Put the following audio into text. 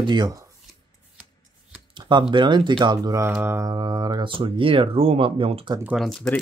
Dio, fa veramente caldo, ragazzuoli. Ieri a Roma abbiamo toccato i 43.